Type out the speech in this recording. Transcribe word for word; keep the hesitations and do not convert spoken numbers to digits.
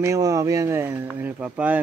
Amigo, había el, el papá.